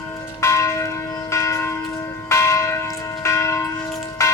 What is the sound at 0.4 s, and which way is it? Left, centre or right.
Church bell, left.